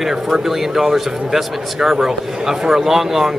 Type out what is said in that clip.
Or $4 billion of investment in Scarborough for a long, long